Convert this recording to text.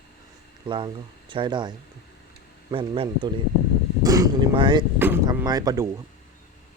รางก็ใช้ได้ แม่นแม่นตัวนี้ อันนี้ไม้ ทำไม้ประดู่ครับ